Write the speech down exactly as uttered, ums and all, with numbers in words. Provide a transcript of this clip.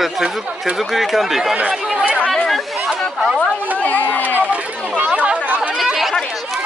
手作手作りキャンディーかね。かわいいね。